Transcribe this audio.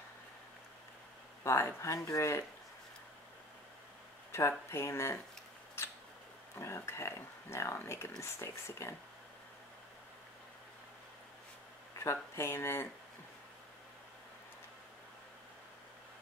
500, truck payment. Okay, now I'm making mistakes again. Truck payment.